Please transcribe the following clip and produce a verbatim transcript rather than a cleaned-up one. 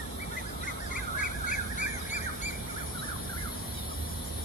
(no speech)